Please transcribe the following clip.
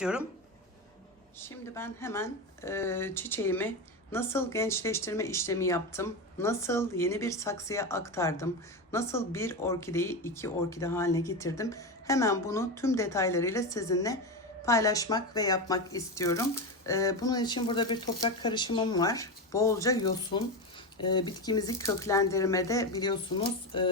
Diyorum. Şimdi ben hemen çiçeğimi nasıl gençleştirme işlemi yaptım, nasıl yeni bir saksıya aktardım, nasıl bir orkideyi iki orkide haline getirdim. Hemen bunu tüm detaylarıyla sizinle paylaşmak ve yapmak istiyorum. Bunun için burada bir toprak karışımım var. Bolca yosun. Bitkimizi köklendirmede biliyorsunuz.